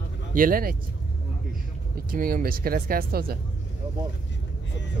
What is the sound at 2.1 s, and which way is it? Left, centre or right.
Speech, right.